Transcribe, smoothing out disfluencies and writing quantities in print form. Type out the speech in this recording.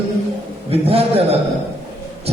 विद्यार्थ्यांना.